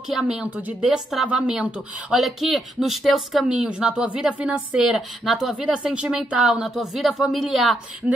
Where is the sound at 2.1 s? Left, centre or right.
Centre.